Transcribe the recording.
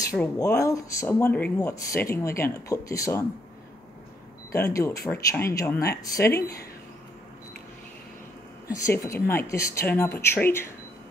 For a while, so I'm wondering what setting we're going to put this on. Going to do it for a change on that setting. Let's see if we can make this turn up a treat.